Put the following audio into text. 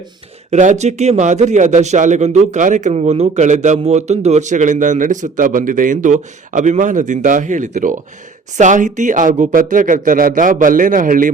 ರಾಜ್ಯಕ್ಕೆ ಮಾದರಿಯಾದ ಶಾಲೆಗೊಂದು ಕಾರ್ಯಕ್ರಮವನ್ನು ಕಳೆದ 31 ವರ್ಷಗಳಿಂದ ನಡೆಸುತ್ತಾ ಬಂದಿದೆ ಎಂದು ಅಭಿಮಾನದಿಂದ ಹೇಳಿದರು. ಸಾಹಿತಿ ಹಾಗೂ ಪತ್ರಕರ್ತರಾದ ಬಲ್ಲೇನಹಳ್ಳಿ.